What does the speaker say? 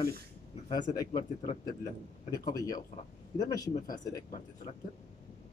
مفاسد أكبر تترتب له، هذه قضية أخرى. إذا ماشي مفاسد أكبر تترتب.